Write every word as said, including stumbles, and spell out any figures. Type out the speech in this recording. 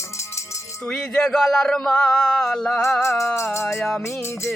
তুই যে গলার মালা, আমি যে।